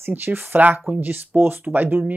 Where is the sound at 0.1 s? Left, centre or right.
Right.